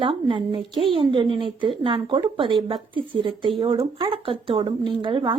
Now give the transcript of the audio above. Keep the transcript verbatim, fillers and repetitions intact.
நன்மைக்கே என்று நினைத்து நான் கொடுப்பதை பக்தி சிரத்தையோடும் அடக்கத்தோடும் நீங்கள் வாங்கி.